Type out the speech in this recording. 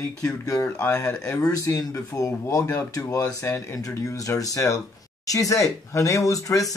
Cute girl I had ever seen before walked up to us and introduced herself. She said her name was Trissa